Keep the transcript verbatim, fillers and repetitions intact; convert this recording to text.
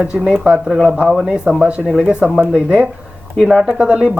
ರಚನೆ, ಪಾತ್ರಗಳ ಭಾವನೆ, ಸಂಭಾಷಣೆಗಳಿಗೆ ಸಂಬಂಧ ಇದೆ. ಈ ನಾಟಕದಲ್ಲಿ.